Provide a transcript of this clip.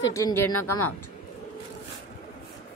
It did not come out.